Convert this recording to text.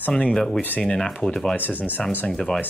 Something that we've seen in Apple devices and Samsung devices.